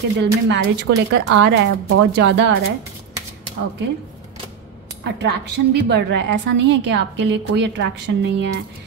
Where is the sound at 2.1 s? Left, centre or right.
Right.